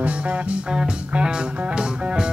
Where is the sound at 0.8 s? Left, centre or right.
Centre.